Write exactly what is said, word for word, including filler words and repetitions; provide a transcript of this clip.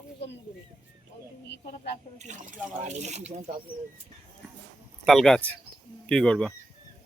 তাল গাছ কি করবা?